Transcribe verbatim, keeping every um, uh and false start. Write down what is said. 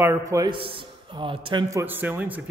Fireplace, uh, ten foot ceilings. If